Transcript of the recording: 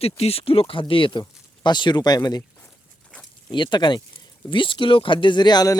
ते 30 किलो खाद्य येतं 500 रुपयामध्ये. येतं का नाही? 20 किलो खाद्य जरी आलं.